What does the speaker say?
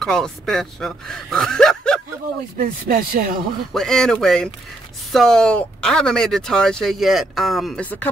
Called special. I've always been special. Well, anyway, so I haven't made it to Target yet. It's a couple.